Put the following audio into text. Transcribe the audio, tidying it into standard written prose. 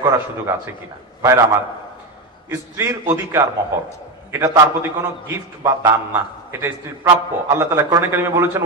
করার সুযোগ আছে কিনা? ভাইরা আমার, স্ত্রীর অধিকার মহর, এটা তার প্রতি কোনো গিফট বা দান না, এটা স্ত্রীর প্রাপ্য। আল্লাহ তাআলা কোরআনে কারিমে বলেছেন,